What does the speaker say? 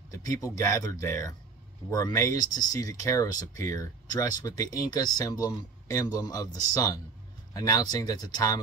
The people gathered there were amazed to see the Q'eros appear, dressed with the Inca emblem of the sun, announcing that the time